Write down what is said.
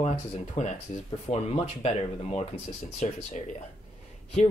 Coaxes and twinaxes perform much better with a more consistent surface area. Here